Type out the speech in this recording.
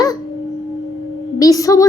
বিশ্ব।